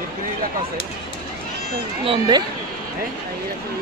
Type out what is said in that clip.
¿Dónde? ¿Eh?